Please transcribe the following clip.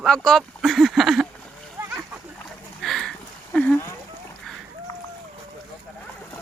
เอากบ